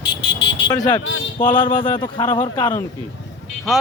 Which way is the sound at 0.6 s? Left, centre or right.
Centre.